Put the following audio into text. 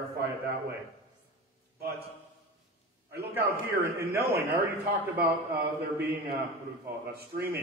Verify it that way. But I look out here and knowing, I already talked about there being, what do we call it, a streaming.